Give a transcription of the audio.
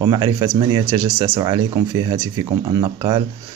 ومعرفة من يتجسس عليكم في هاتفكم النقال.